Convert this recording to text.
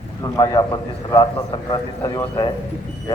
इथून मागे आपण जे सगळं आजचा संक्रांतीचा दिवस आहे. या.